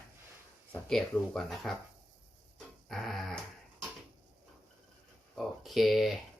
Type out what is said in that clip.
สังเกตรูก่อนนะครับ โอเค